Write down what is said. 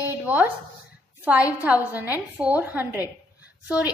Was 5400. Sorry.